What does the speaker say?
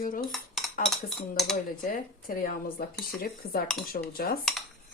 Alt kısmında böylece tereyağımızla pişirip kızartmış olacağız.